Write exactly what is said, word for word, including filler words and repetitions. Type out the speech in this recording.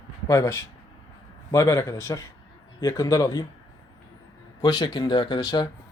Bay bay. Bay bay arkadaşlar. Yakından alayım. Bu şekilde arkadaşlar.